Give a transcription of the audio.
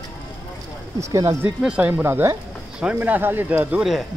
इसके नज़दीक में स्वयंभूनाथ है। स्वयंभूनाथ अलि दूर है।